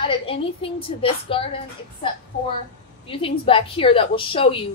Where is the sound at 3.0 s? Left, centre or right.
Centre.